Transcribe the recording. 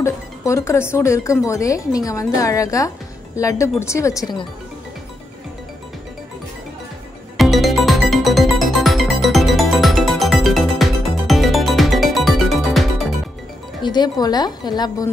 பொறுக்கிற சூடு இருக்கும்போதே நீங்கள் வந்து அழகாக லட்டு பிடிச்சி வச்சுருங்க. இதே போல் எல்லா பூந்தி.